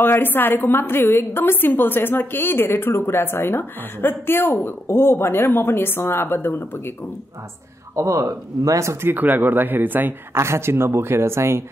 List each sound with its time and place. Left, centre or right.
0.0 s a woman's voice: left
7.9 s speech: right
9.0 s speech: right
10.3 s speech: right